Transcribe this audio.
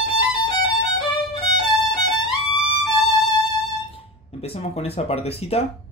Empecemos con esa partecita.